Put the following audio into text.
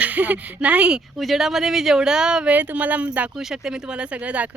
नाही, उजेडामध्ये मी जेवढा वेळ तुम्हाला दाखवू शकते, मी तुम्हाला सगळं दाखव.